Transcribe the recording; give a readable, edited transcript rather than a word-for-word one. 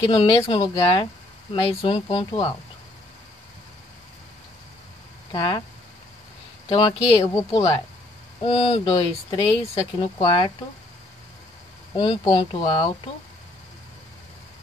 Aqui no mesmo lugar, mais um ponto alto, tá? Então, aqui eu vou pular 1, 2, 3, aqui no quarto, um ponto alto.